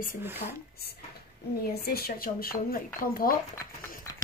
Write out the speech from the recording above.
In the pants. And he has this Stretch Armstrong that you pump up.